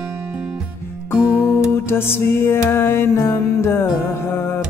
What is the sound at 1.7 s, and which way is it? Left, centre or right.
Music, left.